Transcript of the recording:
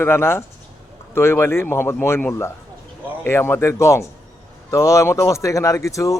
রানা, তৈয়ব আলী, মোহাম্মদ মহিন মোল্লা, এই আমাদের গং। তো এমত অবস্থা এখানে আর কিছু।